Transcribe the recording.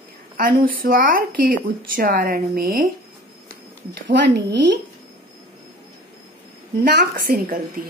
अनुस्वार के उच्चारण में ध्वनि नाक से निकलती है।